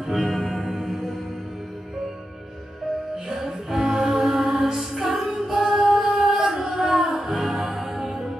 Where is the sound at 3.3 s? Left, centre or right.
Centre.